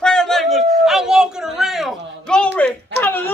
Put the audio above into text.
Prayer language. I'm walking around. Glory. Hallelujah.